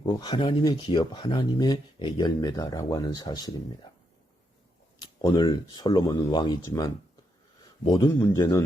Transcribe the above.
하나님의 기업, 하나님의 열매다라고 하는 사실입니다. 오늘 솔로몬은 왕이지만 모든 문제는